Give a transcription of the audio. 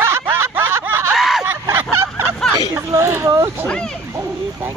Slow motion.